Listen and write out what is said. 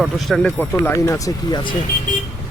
Auto স্ট্যান্ডে কত line আছে, কি আছে।